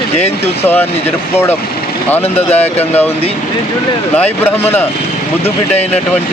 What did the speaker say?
జయంతి ఉత్సవాన్ని జరుపుకోవడం ఆనందదాయకంగా ఉంది. నాయి బ్రాహ్మణ ముద్దుబిడ్డ అయినటువంటి.